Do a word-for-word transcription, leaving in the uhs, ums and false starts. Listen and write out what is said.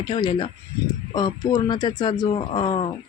ठेवलेलं. पूर्ण त्याचा जो.